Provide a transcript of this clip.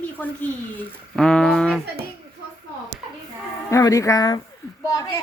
มีคนขี่ อ๋อ ให้สดิ้งทดสอบ แม่สวัสดีครับ บอกให้